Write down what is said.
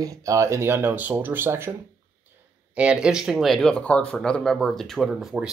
In the Unknown Soldier section. And interestingly, I do have a card for another member of the 242nd.